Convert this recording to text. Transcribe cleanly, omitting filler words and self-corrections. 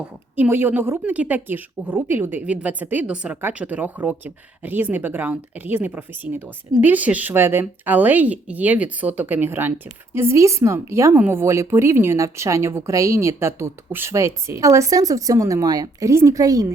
І мої одногрупники такі ж. У групі люди від 20 до 44 років. Різний бекграунд, різний професійний досвід. Більшість шведи, але й є відсоток емігрантів. Звісно, я мимоволі порівнюю навчання в Україні та тут, у Швеції. Але сенсу в цьому немає. Різні країни.